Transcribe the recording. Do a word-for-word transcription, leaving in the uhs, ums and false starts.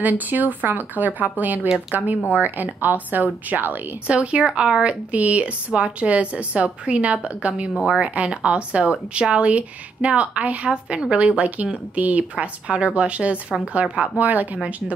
And then two from ColourPop Land, we have Gummy More and also Jolly. So here are the swatches. So Prenup, Gummy More, and also Jolly. Now, I have been really liking the pressed powder blushes from ColourPop more. Like I mentioned, the